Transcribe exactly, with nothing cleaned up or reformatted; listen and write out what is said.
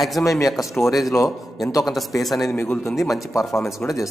Maximum మీ యొక్క storage లో ఎంతో కొంత స్పేస్ అనేది మిగులుతుంది, మంచి పర్ఫార్మెన్స్ కూడా చేస్తుంది.